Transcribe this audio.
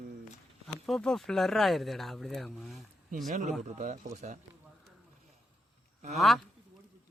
அப்பப்போ ஃப்ளர் ஆயிருதேடா, அப்படிதான். நீ மேனூல போட்டிருப்ப ஃபோக்கஸா. ஆ.